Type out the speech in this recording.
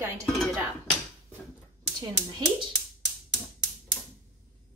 Going to heat it up. Turn on the heat.